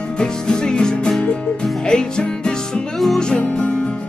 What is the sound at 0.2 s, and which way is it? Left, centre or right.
Music, centre.